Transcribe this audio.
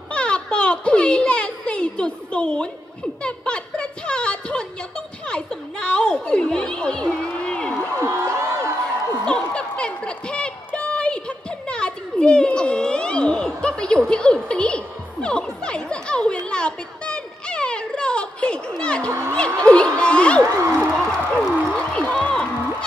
ปากบอกไทยแลนด์ 4.0 แต่บัตรประชาชนยังต้องถ่ายสำเนา สมกับเป็นประเทศด้อยพัฒนาจริงๆ ก็ไปอยู่ที่อื่นสิ สงสัยจะเอาเวลาไปเต้นแอโรบิกหน้าทำเนียบกันอีกแล้ว